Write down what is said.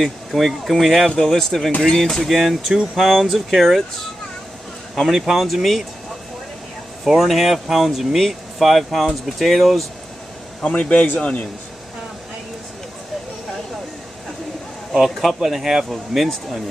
Can we have the list of ingredients again? 2 pounds of carrots. How many pounds of meat? 4.5. 4.5 pounds of meat, 5 pounds of potatoes. How many bags of onions? I use minced onion, probably about a cup and a half. A cup and a half of minced onion.